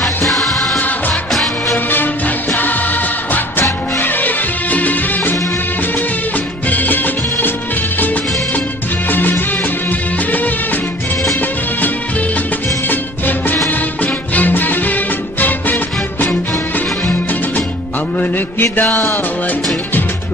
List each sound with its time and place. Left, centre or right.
0.0 s music: centre
0.7 s music: left
6.7 s music: left
9.1 s music: left
13.7 s music: left
18.2 s mantra: left